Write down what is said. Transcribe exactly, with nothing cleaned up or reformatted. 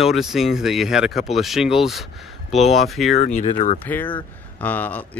Noticing that you had a couple of shingles blow off here and you did a repair. Uh,